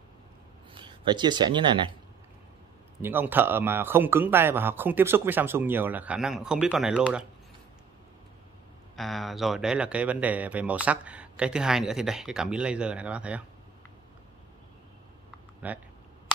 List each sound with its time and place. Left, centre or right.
0.7 s speech: centre
3.0 s speech: centre
8.9 s speech: centre
15.6 s speech: centre